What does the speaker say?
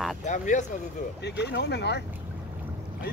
É a mesma, Dudu? Peguei não, menor.